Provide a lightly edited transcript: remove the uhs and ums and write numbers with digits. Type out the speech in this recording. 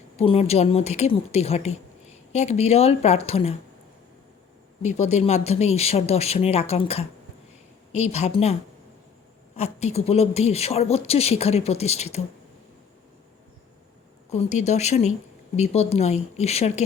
পুনর্জন্ম থেকে মুক্তি ঘটে। এক বিরল প্রার্থনা, বিপদের মাধ্যমে ঈশ্বর দর্শনের আকাঙ্ক্ষা। এই ভাবনা আত্মিক উপলব্ধির সর্বোচ্চ শিখরে প্রতিষ্ঠিত। কুন্তির দর্শনে বিপদ নয়, ঈশ্বরকে।